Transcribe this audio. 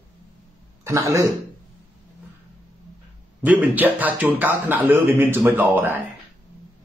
ថ្នាក់លើវាបញ្ជាក់ថាជួនកាលថ្នាក់លើវាមានចំណុចល្អដែរ។